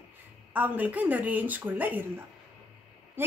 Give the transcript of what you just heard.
அவங்களுக்கு இந்த ரேஞ்ச்குள்ளே இருந்தா.